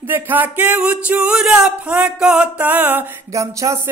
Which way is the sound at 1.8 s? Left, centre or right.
Centre.